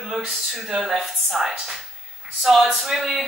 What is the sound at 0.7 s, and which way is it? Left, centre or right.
A man's voice, centre.